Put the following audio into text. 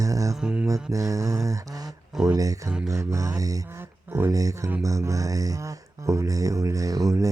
Akong mata. Ule kang babae, ule kang babae, ulay, ulay, ulay.